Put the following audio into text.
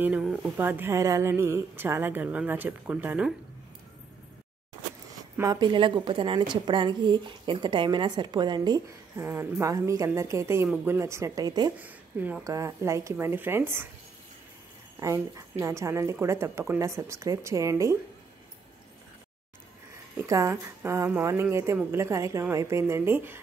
నేను ఉపాధ్యాయురాలని చాలా గర్వంగా చెప్పుకుంటాను. మా పిల్లల గొప్పతనాన్ని చెప్పడానికి ఎంత టైం అయినా సరిపోదండి. మీకు అందరికీ అయితే ఈ ముగ్గులు నచ్చినట్టయితే ఒక లైక్ ఇవ్వండి ఫ్రెండ్స్. అండ్ నా ఛానల్ని కూడా తప్పకుండా సబ్స్క్రైబ్ చేయండి. ఇక మార్నింగ్ అయితే ముగ్గుల కార్యక్రమం అయిపోయిందండి.